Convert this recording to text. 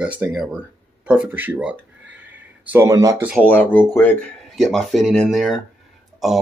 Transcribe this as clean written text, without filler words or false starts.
Best thing ever. Perfect for sheetrock. So I'm gonna knock this hole out real quick, get my fitting in there.